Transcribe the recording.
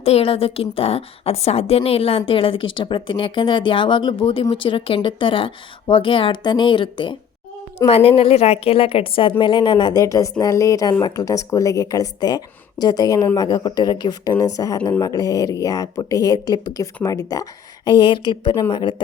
ಅಂತ ಹೇಳೋದಕ್ಕಿಂತ ಅದು ಸಾಧ್ಯನೇ ಇಲ್ಲ ಅಂತ ಹೇಳೋದಕ್ಕೆ ಇಷ್ಟಪಡ್ತೀನಿ. ಯಾಕಂದರೆ ಅದು ಯಾವಾಗಲೂ ಬೂದಿ ಮುಚ್ಚಿರೋ ಕೆಂಡದ ಥರ ಹೊಗೆ ಆಡ್ತಾನೇ ಇರುತ್ತೆ. ಮನೆಯಲ್ಲಿ ರಾಖಿ ಎಲ್ಲ ಕಟ್ಸಾದ್ಮೇಲೆ ನಾನು ಅದೇ ಡ್ರೆಸ್ನಲ್ಲಿ ನನ್ನ ಮಕ್ಕಳನ್ನ ಸ್ಕೂಲಿಗೆ ಕಳಿಸ್ದೆ. ಜೊತೆಗೆ ನನ್ನ ಮಗ ಕೊಟ್ಟಿರೋ ಗಿಫ್ಟನ್ನು ಸಹ ನನ್ನ ಮಗಳ ಹೇರ್ಗೆ ಹಾಕ್ಬಿಟ್ಟು hair clip gift ಮಾಡಿದ್ದ. ಆ ಹೇರ್ ಕ್ಲಿಪ್ ನಮ್ಮ ಮಗಳ.